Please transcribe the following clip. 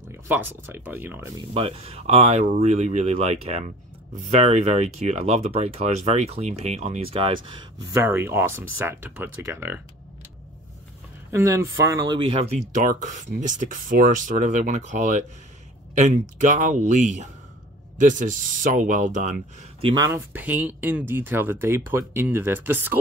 Like a fossil type, but you know what I mean. But I really, really like him. Very, very cute. I love the bright colors. Very clean paint on these guys. Very awesome set to put together. And then finally, we have the Dark Mystic Forest, or whatever they want to call it. And golly, this is so well done. The amount of paint and detail that they put into this. The